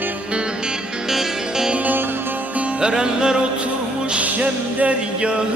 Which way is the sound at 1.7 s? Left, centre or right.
Right.